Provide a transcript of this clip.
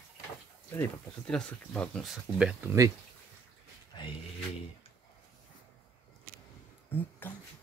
Peraí, papai, só tirar essa bagunça, essa coberta do meio. Aí. Então.